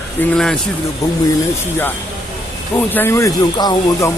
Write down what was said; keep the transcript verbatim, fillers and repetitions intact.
အင်္ဂလန်ရှိသလိုဘုံမေလည်းရှိကြတယ်။ဘုံကျန်ရိုးတွေကျုံကောင်းအောင်တော့။